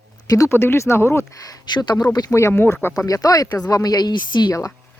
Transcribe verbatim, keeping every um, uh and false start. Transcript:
Піду подивлюсь на город, що там робить моя морква. Пам'ятаєте, з вами я її сіяла.